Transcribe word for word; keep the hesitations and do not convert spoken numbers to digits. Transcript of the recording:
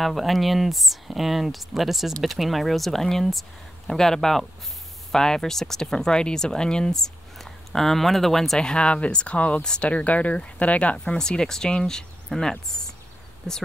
Have onions and lettuces between my rows of onions. I've got about five or six different varieties of onions. Um, one of the ones I have is called Stuttgarter that I got from a seed exchange, and that's this.